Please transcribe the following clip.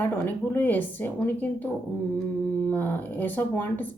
অনেকগুলোই এসছে। উনি কিন্তু এস অফ ওয়ান্ড।